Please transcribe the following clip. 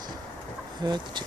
The